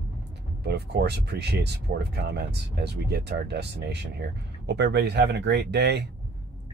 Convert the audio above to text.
But of course, appreciate supportive comments as we get to our destination here. Hope everybody's having a great day.